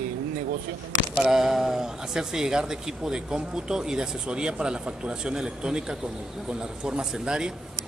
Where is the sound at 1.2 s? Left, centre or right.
Centre.